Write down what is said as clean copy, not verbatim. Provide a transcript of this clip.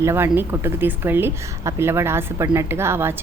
పిల్లవాడిని కొట్టుకు తీసుకువెళ్ళి ఆ పిల్లవాడు ఆశపడినట్టుగా ఆ వాచ్.